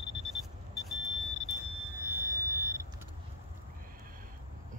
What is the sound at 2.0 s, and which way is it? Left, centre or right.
Vehicle, centre.